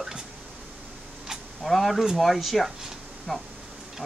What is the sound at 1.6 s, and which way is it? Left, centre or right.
Speech, centre.